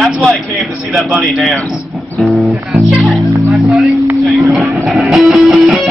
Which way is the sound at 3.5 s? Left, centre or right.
Centre.